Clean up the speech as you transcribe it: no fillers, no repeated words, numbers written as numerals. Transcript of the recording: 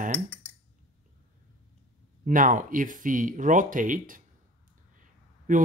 Now, if we rotate, we will